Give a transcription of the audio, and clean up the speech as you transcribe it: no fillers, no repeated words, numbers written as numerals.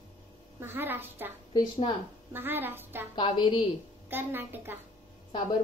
Maharashtra. Krishna. Maharashtra. Kaveri. Karnataka.